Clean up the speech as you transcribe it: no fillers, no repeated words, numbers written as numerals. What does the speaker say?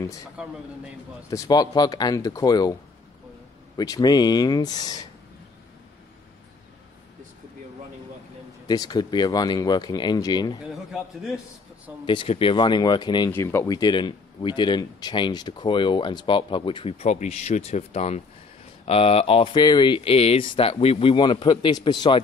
I can't remember the name, but the spark plug and the coil, which means this could be a running working engine. This could be a running working engine. We're going to hook it up to this. Put some. This could be a running working engine, but we didn't change the coil and spark plug, which we probably should have done. Our theory is that we want to put this beside